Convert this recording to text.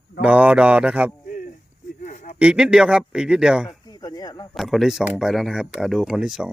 ดอ ดอนะครับ อีกนิดเดียวครับ อีกนิดเดียว คนที่สองไปแล้วนะครับ ดูคนที่สอง